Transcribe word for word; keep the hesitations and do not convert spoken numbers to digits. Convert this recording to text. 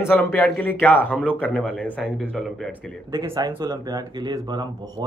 Olympiad के लिए क्या हम लोग करने वाले हैं science based olympiad के लिए? देखिए, साइंस ओलंपियाड के लिए इस बार हम बहुत।